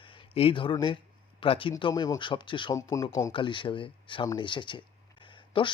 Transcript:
এই ধরনের প্রাচীনতম এবং সবচেয়ে সম্পূর্ণ কঙ্কাল হিসেবে সামনে এসেছে।